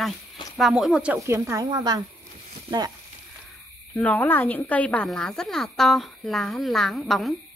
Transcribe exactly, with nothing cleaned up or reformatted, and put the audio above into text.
Này, và mỗi một chậu kiếm thái hoa vàng đây ạ, nó là những cây bản lá rất là to, lá láng bóng.